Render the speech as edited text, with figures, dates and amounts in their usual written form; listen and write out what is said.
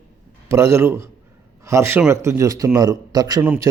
ప్రజలు హర్షం వ్యక్తం చేస్తున్నారు. తక్షణం.